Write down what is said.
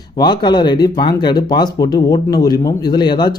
வாக்காளர் ID, PAN card, passport, ஓட்டுநர் உரிமம், இதில் ஏதாச்சும்.